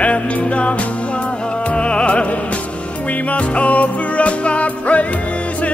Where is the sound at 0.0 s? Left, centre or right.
Left.